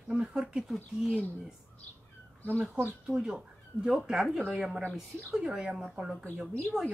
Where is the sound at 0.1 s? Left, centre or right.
Centre.